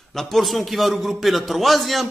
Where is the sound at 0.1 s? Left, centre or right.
Centre.